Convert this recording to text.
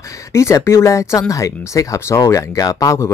呢隻錶咧真係唔適合所有人㗎，包括。